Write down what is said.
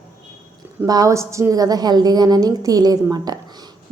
బాగా వచ్చింది కదా హెల్తీగానని ఇంక తీయలేదు అన్నమాట.